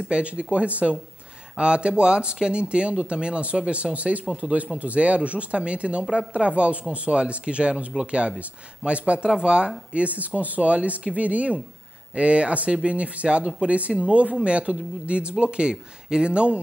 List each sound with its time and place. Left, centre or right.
0.1 s speech: right
9.9 s speech: right